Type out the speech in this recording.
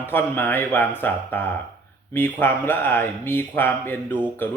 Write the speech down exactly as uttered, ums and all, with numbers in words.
ท่อนไม้วางศาสตรา มีความละอายมีความเอ็นดูกรุ